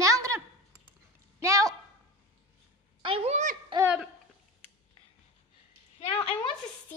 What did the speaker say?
Now I want to